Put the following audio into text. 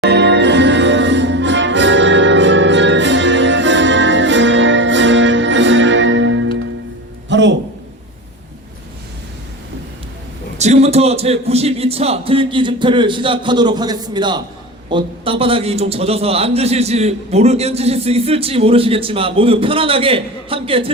바로 지금부터 제92차 태극기 집회를 시작하도록 하겠습니다. 땅바닥이 좀 젖어서 앉으실 수 있을지 모르시겠지만 모두 편안하게 함께.